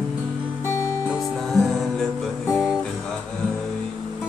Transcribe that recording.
នោះស្នេហ៍លើទៅទៅហើយ។